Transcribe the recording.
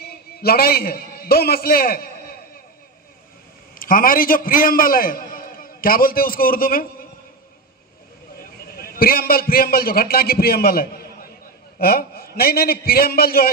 लड़ाई है, दो मसले हैं। हमारी जो प्रियम्बल है, क्या बोलते हैं उसको उर्दू में? प्रियम्बल, प्रियम्बल जो घटना की प्रियम्बल है, आ? नहीं नहीं नहीं, प्रियम्बल जो है।